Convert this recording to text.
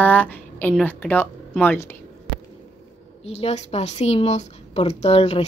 En nuestro molde y lo esparcimos por todo el.